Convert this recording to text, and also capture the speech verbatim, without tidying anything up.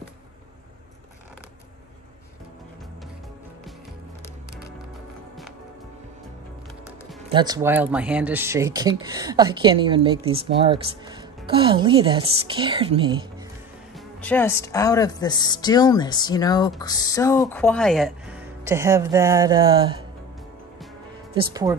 That's wild. My hand is shaking. I can't even make these marks. Golly, that scared me. Just out of the stillness, you know, so quiet to have that, uh, this poor